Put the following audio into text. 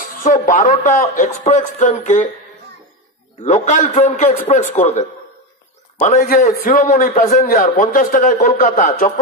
112টা express ট্রেনকে, local ট্রেনকে express করে দেন। মানে এই যে শিরোমণি প্যাসেঞ্জার 50 টাকায় কলকাতা, চক্র।